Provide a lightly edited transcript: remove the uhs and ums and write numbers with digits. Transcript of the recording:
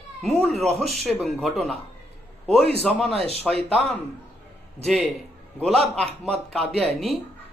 মূল রহস্য এবং ঘটনা, ওই জমানায় শয়তান যে গোলাম আহমদ কাদিয়ানি।